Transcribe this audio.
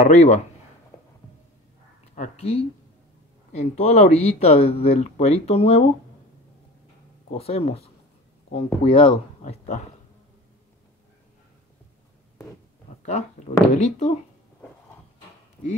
Arriba. Aquí, en toda la orillita desde el cuerito nuevo, cosemos con cuidado. Ahí está. Acá el hoyuelito. Y